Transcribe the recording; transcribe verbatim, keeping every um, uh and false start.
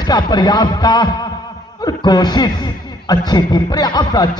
का प्रयास था और कोशिश अच्छी थी, प्रयास अच्छा।